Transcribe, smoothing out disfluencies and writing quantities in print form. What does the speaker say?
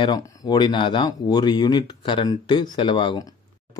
நேரம் ஓடினாதான் ஒரு unit current செலவாகும்.